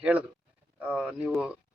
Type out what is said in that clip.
ಹೇಳಿದ್ರು, ನೀವು.